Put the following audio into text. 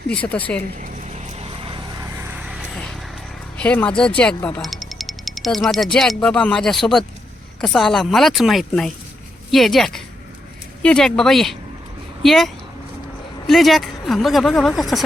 दिसत असेल. हे माझं जॅक बाबा. तर माझा जॅक बाबा माझ्यासोबत कसा आला मलाच माहीत नाही. ये जॅक, ये जॅक बाबा, ये ये ले जॅक. हा, बघा बघा बघा कसं.